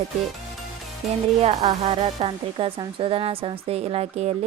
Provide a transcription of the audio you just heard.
ಕೇಂದ್ರೀಯ ಆಹಾರ ತಾಂತ್ರಿಕ ಸಂಶೋಧನಾ ಸಂಸ್ಥೆ ಇಲಾಖೆಯಲ್ಲಿ.